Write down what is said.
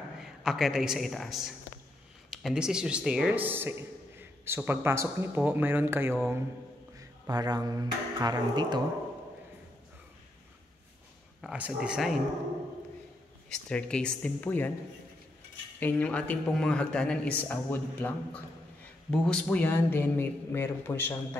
Akyat tayo sa itaas. And this is your stairs. So pagpasok niyo po, mayroon kayong parang harang dito. As a design. Staircase din po yan. And yung ating pong mga hagdanan is a wood plank. Buhos po yan. Then meron po siyang